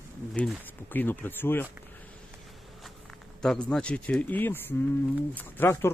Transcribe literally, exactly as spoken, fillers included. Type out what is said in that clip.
Він спокійно працює. Так, значить, і м, трактор.